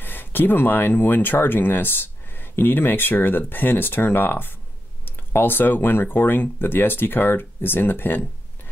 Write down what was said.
Keep in mind when charging this, you need to make sure that the pin is turned off. Also, when recording, that the SD card is in the pin.